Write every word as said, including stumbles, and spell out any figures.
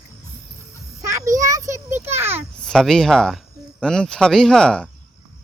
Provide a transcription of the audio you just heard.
Sabiha Siddika. Sabiha, তার নাম সাবিহা।